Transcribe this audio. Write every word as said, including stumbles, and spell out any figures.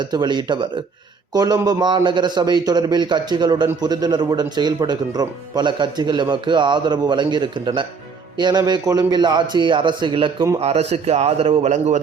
கருத்து வெளியிட்டவர், கொழும்பு மாநகர சபை தொடர்பில் கட்சிகளுடன் புரிந்துணர்வுடன் செயல்படுகின்றோம். பல கட்சிகள் எமக்கு ஆதரவு வழங்கியிருக்கின்றன. எனவே கொழும்பில் ஆட்சியை அரசு இழக்கும். அரசுக்கு ஆதரவு வழங்குவது.